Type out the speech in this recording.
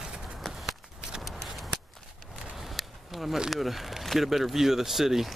Thought I might be able to get a better view of the city.